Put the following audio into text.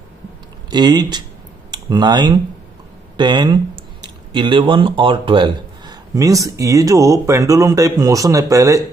8, 9, 10, 11 और 12। मीन्स ये जो pendulum type motion है, पहले